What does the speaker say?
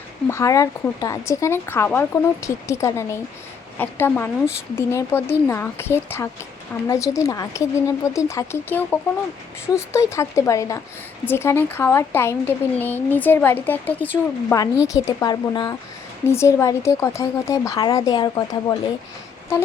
ভাড়ার খোঁটা, যেখানে খাওয়ার কোনো ঠিক ঠিকানা নেই। একটা মানুষ দিনের পর দিন না খেয়ে থাকে, আমরা যদি না খেয়ে দিনের পর দিন থাকি, কেউ কখনও সুস্থই থাকতে পারে না। যেখানে খাওয়ার টাইম টেবিল নেই, নিজের বাড়িতে একটা কিছু বানিয়ে খেতে পারব না, নিজের বাড়িতে কথায় কথায় ভাড়া দেওয়ার কথা বলে, তাহলে।